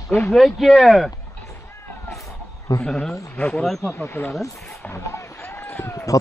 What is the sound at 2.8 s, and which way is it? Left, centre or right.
Speech, centre.